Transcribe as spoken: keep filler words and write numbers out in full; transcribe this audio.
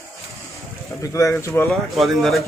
পিকুদা, কিছু বলো, কদিন ধরে।